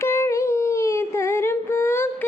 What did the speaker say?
தரும்.